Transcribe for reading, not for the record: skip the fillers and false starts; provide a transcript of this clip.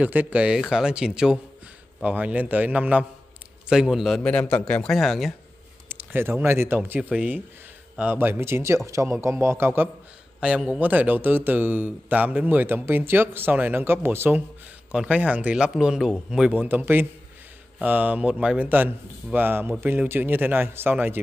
Được thiết kế khá là chỉn chu, bảo hành lên tới 5 năm. Dây nguồn lớn bên em tặng kèm khách hàng nhé. Hệ thống này thì tổng chi phí 79 triệu cho một combo cao cấp. Anh em cũng có thể đầu tư từ 8 đến 10 tấm pin trước, sau này nâng cấp bổ sung. Còn khách hàng thì lắp luôn đủ 14 tấm pin, một máy biến tần và một pin lưu trữ như thế này. Sau này chỉ